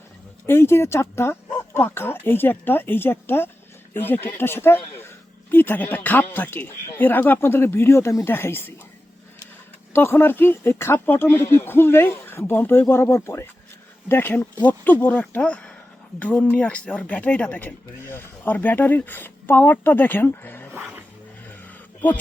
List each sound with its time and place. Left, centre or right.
0.4 s speech: left
9.9 s speech: left
18.1 s speech: left
18.5 s speech: left